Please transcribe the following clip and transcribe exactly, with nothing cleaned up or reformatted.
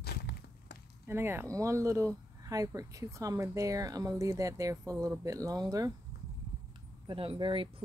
And I got one little hybrid cucumber there. I'm gonna leave that there for a little bit longer. But I'm very pleased.